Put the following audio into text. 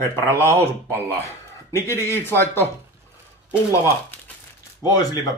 Heipparallaa housupallaa. Nikidi Eats laitto pullava voisilipä.